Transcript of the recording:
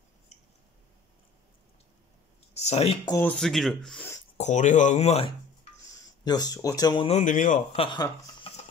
最高すぎる。これはうまい。よし、お茶も飲んでみよう。はは。